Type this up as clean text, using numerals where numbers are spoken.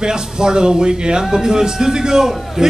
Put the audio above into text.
Best part of the weekend because Does it go?